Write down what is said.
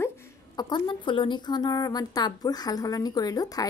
অকণমান ফুলনিখনৰ মানে টাববোৰ সাল সলনি কৰিলোঁ, ঠাই।